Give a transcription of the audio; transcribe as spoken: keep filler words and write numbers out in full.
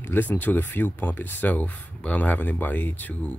Listen to the fuel pump itself, but I don't have anybody to.